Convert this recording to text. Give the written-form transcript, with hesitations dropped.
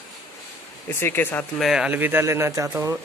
इसी के साथ मैं अलविदा लेना चाहता हूँ।